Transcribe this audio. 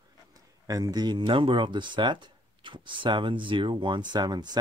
And the number of the set, 70177.